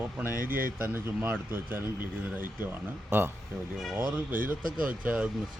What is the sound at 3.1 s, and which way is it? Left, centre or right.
Speech, right.